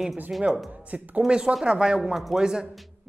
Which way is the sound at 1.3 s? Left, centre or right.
Right.